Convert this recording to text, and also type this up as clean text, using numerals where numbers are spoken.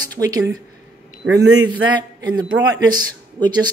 We can remove that, and the brightness, we're just